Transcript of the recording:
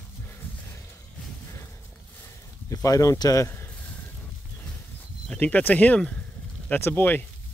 If I don't, I think that's a him. That's a boy.